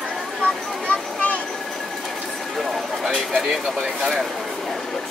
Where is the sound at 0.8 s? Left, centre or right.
Left.